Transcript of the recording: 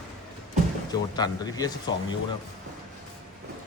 โจตันตัวนี้PS 12 นิ้วนะครับ